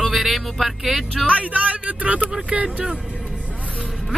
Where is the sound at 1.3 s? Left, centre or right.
Right.